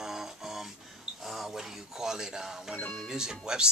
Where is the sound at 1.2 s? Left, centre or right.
Centre.